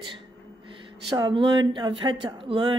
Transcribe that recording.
So I've had to learn.